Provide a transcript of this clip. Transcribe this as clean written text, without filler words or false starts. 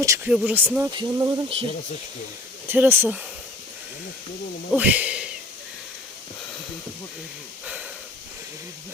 Çıkıyor burası, ne yapıyor anlamadım ki. Terasa çıkıyor. Terasa. Oy.